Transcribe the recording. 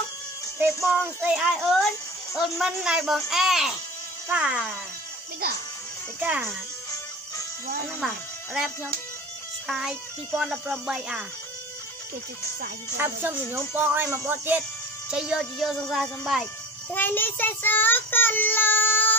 ទេបងស្អីឲ្យអូនអូនមិនឲ្យបងអែបាទ នេះកា ពីកាហ្នឹងបាទរ៉េបខ្ញុំស្ទាយ2018អា គេជិះខ្សែ ថាខ្ញុំសញ្ញោមពងឲ្យមកបត់ទៀតជ័យយកជ័យយកសង្សារសំបែក ថ្ងៃនេះសេះសកន្ល។